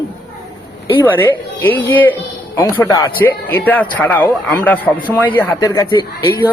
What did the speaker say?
এইবারে এই যে অংশটা আছে, এটা ছাড়াও আমরা সবসময় যে হাতের কাছে এই।